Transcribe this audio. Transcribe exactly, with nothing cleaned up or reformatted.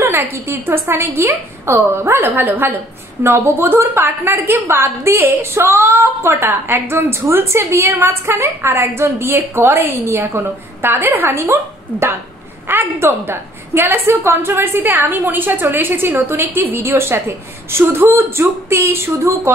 নাকি তীর্থস্থানে গিয়ে? ও ভালো ভালো ভালো। নববধূর পার্টনারকে বাদ দিয়ে সব কটা, একজন ঝুলছে বিয়ের মাঝখানে আর একজন বিয়ে করেইনি এখনো, তাদের হানিমুন ডান, একদম ডান। গ্যালাক্সি ও কন্ট্রোভার্সিতে আমি মনীষা চলে এসেছি নতুন একটি ভিডিওর সাথে। শুধু যুক্তি, শুধু।